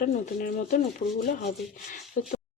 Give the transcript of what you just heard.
নতুনের মতো নুপুরগুলো হবে। তো।